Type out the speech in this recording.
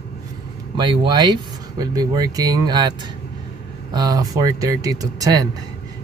My wife will be working at 4:30 to 10.